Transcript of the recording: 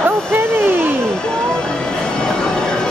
Oh, Penny!